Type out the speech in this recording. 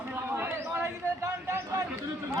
টান টান টান।